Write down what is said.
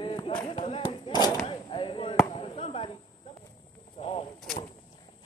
This the last game, right? For somebody.